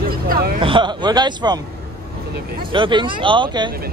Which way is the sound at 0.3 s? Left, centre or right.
Right.